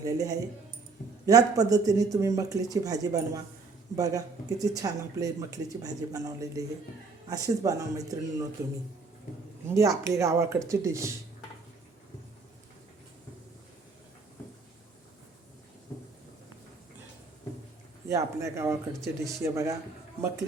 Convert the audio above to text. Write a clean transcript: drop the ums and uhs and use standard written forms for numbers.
झालेली आहे. याच पद्धतीने तुम्ही मखलीची भाजी बनवा. बघा किती छान आपली मखलीची भाजी बनवलेली आहे. अशीच बनवा मैत्रिणींनो तुम्ही. म्हणजे आपली गावाकडची डिश. या आपल्या गावाकडची डिश आहे बघा मखली.